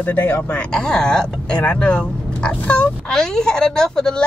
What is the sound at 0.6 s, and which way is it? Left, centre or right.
Speech, centre.